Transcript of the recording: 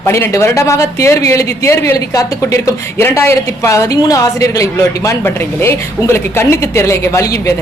12 வருடமாக தேர்வு எழுதி தேர்வு எழுதி காத்துக் கொண்டிருக்கும் 2013 ஆசிரியர்களை இவ்வளவு டிமாண்ட் பண்றீங்களே, உங்களுக்கு கண்ணுக்கு தெரியல எங்க வலியும் வேதனை.